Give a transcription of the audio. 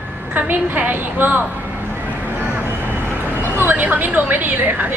ขมิ้นแพ้อีกรอบ ก็คือวันนี้ขมิ้นดวงไม่ดีเลยค่ะ